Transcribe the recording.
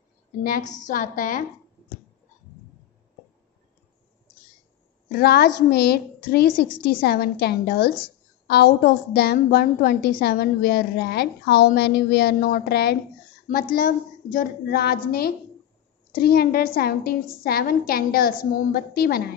Next आता है, Raj made 367 candles, out of them 127 were red, how many were not red. मतलब जो राज ने 377 कैंडल्स मोमबत्ती बनाए।